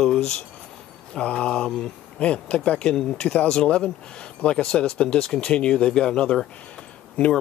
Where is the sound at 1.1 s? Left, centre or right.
Left.